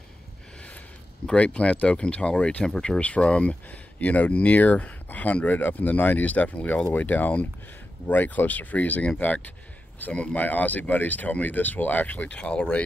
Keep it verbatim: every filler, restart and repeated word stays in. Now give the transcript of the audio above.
Great plant though, can tolerate temperatures from, you know, near a hundred, up in the nineties, definitely all the way down right close to freezing. In fact, some of my Aussie buddies tell me this will actually tolerate